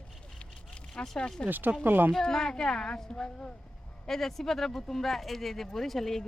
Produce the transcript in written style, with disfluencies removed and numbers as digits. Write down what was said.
আসো আসো। স্টপ করলাম। না কে আসো। এই যে সিপাত রাব্বু, তোমরা এই যে বরিশালে।